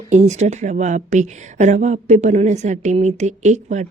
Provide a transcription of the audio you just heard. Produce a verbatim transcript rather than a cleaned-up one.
Instant रवा आप्पे. रवा आप्पे बनवण्यासाठी मी ते एक वाटी.